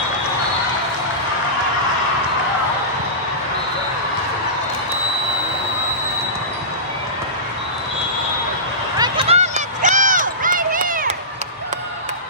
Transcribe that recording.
All right, come on, let's go! Right here!